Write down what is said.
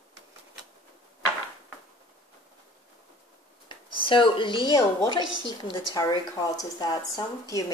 So Leo, what I see from the tarot cards is that some of you